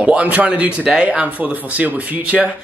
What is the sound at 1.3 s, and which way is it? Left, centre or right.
Speech, right.